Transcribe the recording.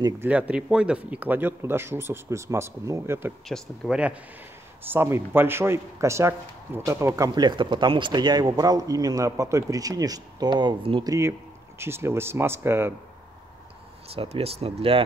Для трипоидов и кладет туда шрусовскую смазку. Ну, это, честно говоря, самый большой косяк вот этого комплекта, потому что я его брал именно по той причине, что внутри числилась смазка, соответственно, для